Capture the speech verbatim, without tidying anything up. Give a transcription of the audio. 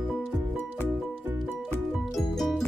(no speech)